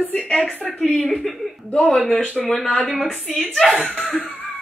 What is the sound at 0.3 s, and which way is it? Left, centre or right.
Speech, left.